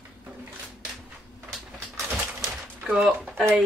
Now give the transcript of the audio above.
Got a